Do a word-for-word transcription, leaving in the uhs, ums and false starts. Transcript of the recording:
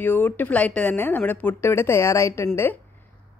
ബ്യൂട്ടിഫുള്ളായിട്ട് തന്നെ നമ്മുടെ പുട്ട് ഇവിടെ തയ്യാറായിട്ടുണ്ട്.